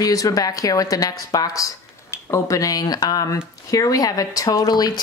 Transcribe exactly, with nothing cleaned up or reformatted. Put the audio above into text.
We're back here with the next box opening. Um, here we have a totally